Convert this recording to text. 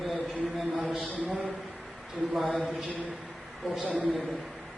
주님의 말씀을 증거하여 주실 목사님에게.